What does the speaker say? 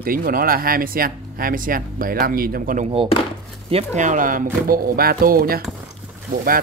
Kính của nó là 20 cm, 20 cm, 75.000 cho một con đồng hồ. Tiếp theo là một cái bộ ba tô nhá. Bộ ba.